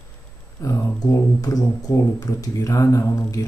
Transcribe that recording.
Gol u prvom kolu protiv Irana, onog